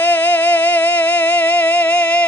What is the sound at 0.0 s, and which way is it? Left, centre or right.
Singing, left.